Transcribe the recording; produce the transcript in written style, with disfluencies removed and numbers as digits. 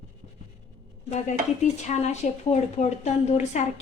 बघा किती छान असे फोड फोड तंदूर सारखे.